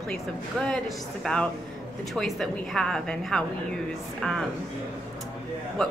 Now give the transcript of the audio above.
Place of good. It's just about the choice that we have and how we use what